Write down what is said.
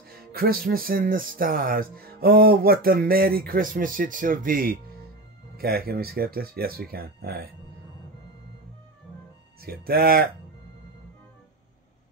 Christmas in the stars. Oh, what a merry Christmas it shall be. Okay, can we skip this? Yes, we can. All right. Skip that.